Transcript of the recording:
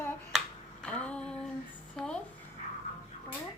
Şey bu.